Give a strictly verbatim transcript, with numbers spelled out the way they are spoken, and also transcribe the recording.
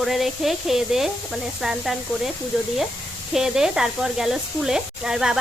করে রেখে খেয়ে দিয়ে, মানে স্নান টান করে পুজো দিয়ে খেয়ে দিয়ে তারপর গেল স্কুলে। আর বাবা।